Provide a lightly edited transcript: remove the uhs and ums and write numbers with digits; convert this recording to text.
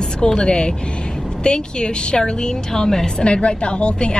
School today. Thank you, Charlene Thomas. And I'd write that whole thing.